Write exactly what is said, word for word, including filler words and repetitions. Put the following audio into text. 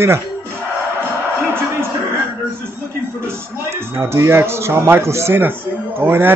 Each of these competitors is looking for the slightest. Now D X, Shawn Michaels, Cena going at